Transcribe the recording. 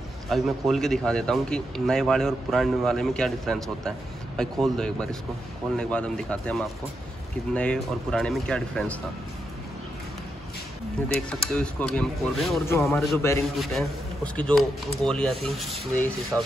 अभी मैं खोल के दिखा देता हूँ कि नए वाले और पुराने वाले में क्या डिफरेंस होता है। भाई खोल दो एक बार इसको, खोलने के बाद हम दिखाते हैं हम आपको कि नए और पुराने में क्या डिफरेंस था। ये देख सकते हो, इसको अभी हम खोल रहे हैं। और जो हमारे जो बैरिंग टूटे हैं उसकी जो गोलियाँ थी ये इस हिसाब।